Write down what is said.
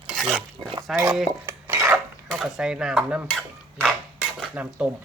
นี่ก็ใส่ เฮาก็ใส่น้ำนำ น้ำต้ม